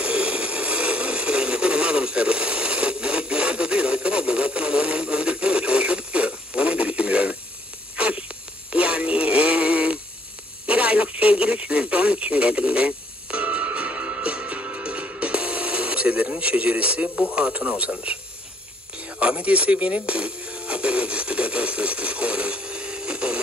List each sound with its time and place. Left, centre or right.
0.0 s a sound: right
8.7 s synthetic singing: right
10.7 s radio: right
17.3 s speech: right
18.9 s music: right